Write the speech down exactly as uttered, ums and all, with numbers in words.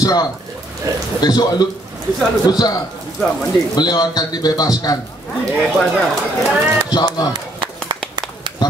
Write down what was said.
Lusa, besok lusa, lusa beliau akan dibebaskan. Bebas lah. InsyaAllah.